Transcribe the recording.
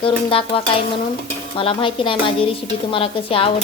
करून दाखवा काय म्हणून. मला माहिती नाही माझी रेसिपी तुम्हाला कशी आवड.